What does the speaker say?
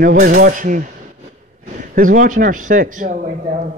Nobody's watching. Who's watching our six?